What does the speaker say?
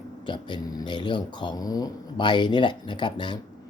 จะเป็นในเรื่องของใบนี่แหละนะครับนะ